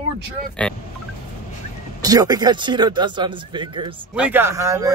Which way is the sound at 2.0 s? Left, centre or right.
Centre.